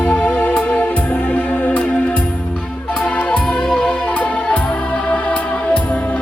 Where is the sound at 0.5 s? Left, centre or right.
Centre.